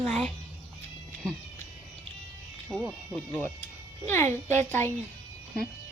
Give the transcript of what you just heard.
ไหน โอ้ ลูกโดด นี่ใจเนี่ย หึ